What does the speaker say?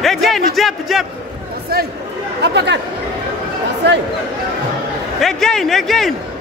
Again, jab, jab. Uppercut. Again, again.